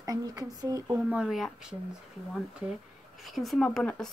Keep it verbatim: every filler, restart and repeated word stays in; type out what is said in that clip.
And you can see all my reactions if you want to. If you can see my bun at the